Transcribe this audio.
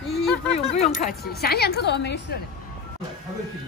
咦，不用不用客气，咸咸可多没事的。